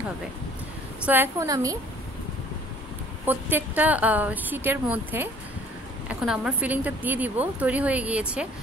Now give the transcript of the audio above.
হবে। সো এখন আমি প্রত্যেকটা শিটের মধ্যে এখন আমার ফিলিংটা দিয়ে দিব। তৈরি হয়ে গিয়েছে।